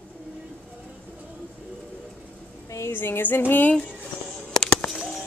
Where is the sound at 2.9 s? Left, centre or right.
Left.